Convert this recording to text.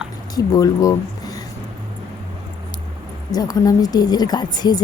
কি বলবো, যখন আমি স্টেজের কাছে।